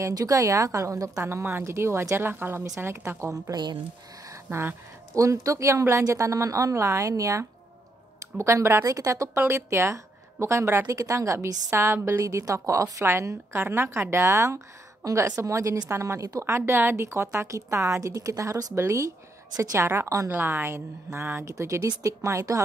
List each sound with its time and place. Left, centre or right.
0.0 s a woman's voice: right
3.1 s a woman's voice: right
4.3 s a sound: right
5.1 s a woman's voice: right
9.5 s a woman's voice: right
20.4 s a woman's voice: right